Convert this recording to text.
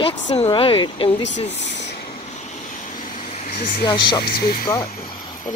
Jackson Road, and this is our shops we've got. What